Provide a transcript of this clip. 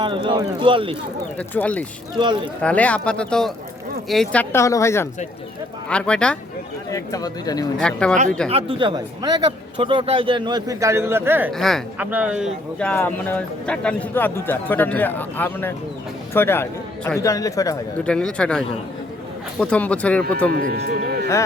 44। এটা 44। 44। তাহলে আপাতত এই চারটা হলো ভাইজান, আর কয়টা? একটা বা দুইটা নিব। একটা বা দুইটা। আর দুইটা ভাই, মানে একটা ছোটটা ওই যে 9 ফিট গাড়িগুলোতে। আপনার ওই যা মানে চারটা নিচ্ছি তো, আর দুইটা, ছয়টা নিলে মানে ছয়টা আর কি, আর দুইটা নিলে ছয়টা হয়ে যাবে। দুইটা নিলে ছয়টা হয়ে যাবে। প্রথম বছরের প্রথম দিন। হ্যাঁ।